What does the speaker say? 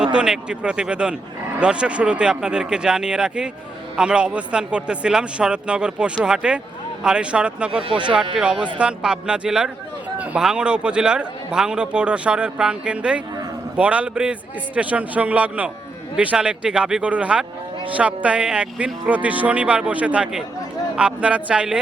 নতুন একটি প্রতিবেদন। দর্শক, শুরুতে আপনাদেরকে জানিয়ে রাখি, আমরা অবস্থান করতেছিলাম শরৎনগর পশু হাটে। আর এই শরৎনগর পশু হাটটির অবস্থান পাবনা জেলার ভাঙ্গুড়া উপজেলার ভাঙ্গুড়া পৌর শহরের প্রাণকেন্দ্রে বড়াল ব্রিজ স্টেশন সংলগ্ন বিশাল একটি গাভী গরুর হাট। সপ্তাহে একদিন প্রতি শনিবার বসে থাকে। আপনারা চাইলে